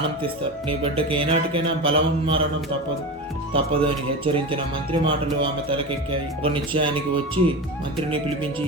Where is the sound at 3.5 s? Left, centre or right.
Right.